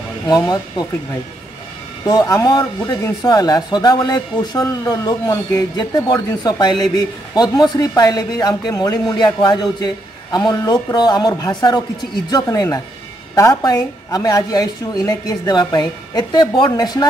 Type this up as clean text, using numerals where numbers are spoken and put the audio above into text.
ମୋହମ୍ମଦ ତୌଫିକ ଭାଇ। ତ ଆମର ଗୋଟେ ଜିନିଷ ହେଲା, ସଦାବେଳେ କୌଶଳର ଲୋକମାନକେ ଯେତେ ବଡ଼ ଜିନିଷ ପାଇଲେ ବି, ପଦ୍ମଶ୍ରୀ ପାଇଲେ ବି ଆମକେ ମଳି ମୁଣ୍ଡିଆ କୁହାଯାଉଛେ। ଆମର ଲୋକର, ଆମର ଭାଷାର କିଛି ଇଜ୍ଜତ ନାଇଁ ନା। ତା ପାଇଁ ଆମେ ଆଜି ଆସିଛୁ ଇନେ କେସ୍ ଦେବା ପାଇଁ। ଏତେ ବଡ଼ ନ୍ୟାସନାଲ୍।